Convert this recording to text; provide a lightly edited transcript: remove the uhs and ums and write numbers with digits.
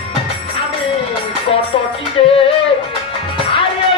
আমি কত কি যে আরে।